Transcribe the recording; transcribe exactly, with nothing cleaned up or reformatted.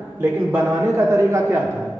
लेकिन बनाने का तरीका क्या था?